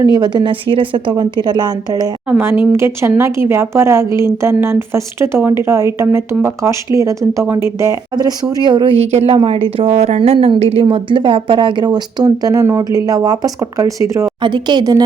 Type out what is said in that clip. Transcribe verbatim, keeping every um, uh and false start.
ನೀವು ಅದನ್ನ ಸೀರಿಯಸ್ ತಗೊಂತೀರಲ್ಲ ಅಂತಾಳೆ. ಅಮ್ಮ, ನಿಮ್ಗೆ ಚೆನ್ನಾಗಿ ವ್ಯಾಪಾರ ಆಗ್ಲಿ ಅಂತ ನಾನು ಫಸ್ಟ್ ತಗೊಂಡಿರೋ ಐಟಮ್ನೇ ತುಂಬಾ ಕಾಸ್ಟ್ಲಿ ಇರೋದನ್ನ ತಗೊಂಡಿದ್ದೆ. ಆದ್ರೆ ಸೂರ್ಯ ಅವರು ಹೀಗೆಲ್ಲ ಮಾಡಿದ್ರು. ಅವ್ರ ಅಣ್ಣನ ಅಂಗಡಿಲಿ ಮೊದ್ಲು ವ್ಯಾಪಾರ ಆಗಿರೋ ವಸ್ತು ಅಂತಾನೂ ನೋಡ್ಲಿಲ್ಲ, ವಾಪಸ್ ಕೊಟ್ಟು ಕಳ್ಸಿದ್ರು. ಅದಕ್ಕೆ ಇದನ್ನ.